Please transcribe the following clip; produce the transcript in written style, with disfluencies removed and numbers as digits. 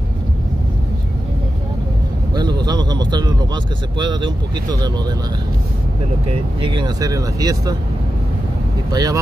Bueno, pues vamos a mostrarles lo más que se pueda de un poquito de lo que lleguen a hacer en la fiesta. Y para allá vamos.